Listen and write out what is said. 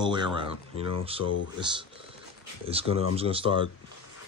The way around, you know. So I'm just gonna start.